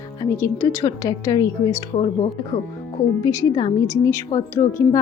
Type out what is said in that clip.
আমি কিন্তু ছোট্ট একটা রিকোয়েস্ট করব। দেখো, খুব বেশি দামি জিনিসপত্র কিংবা